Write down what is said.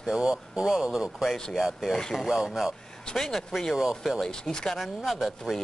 We're all a little crazy out there, as you well know. Speaking of 3-year-old fillies, he's got another 3.